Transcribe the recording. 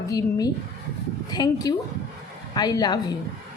Give me. Thank you. I love you.